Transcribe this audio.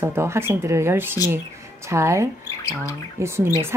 학생들을 열심히 잘 예수님의